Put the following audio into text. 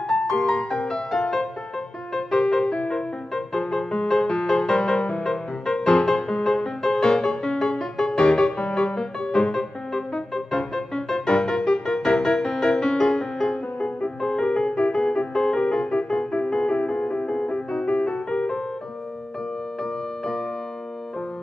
(no speech)